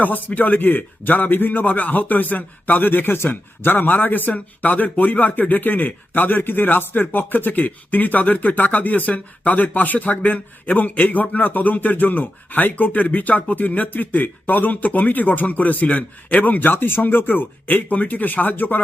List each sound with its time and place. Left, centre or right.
0.0 s speech: left